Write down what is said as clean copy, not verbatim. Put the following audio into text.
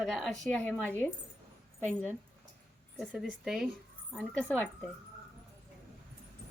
बघा, अशी आहे माझी पैंजण. कसं दिसतंय आणि कसं वाटतंय?